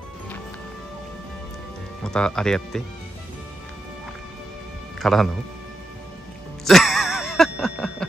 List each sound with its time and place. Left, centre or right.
2.0 s speech: centre
5.0 s speech: centre
6.6 s music: centre